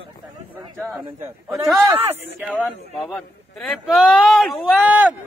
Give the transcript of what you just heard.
49, 50, 51, 52, 53, 54।